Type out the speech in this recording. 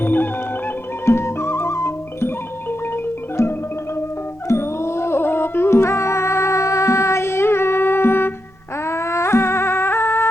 ลูกเอ๋ย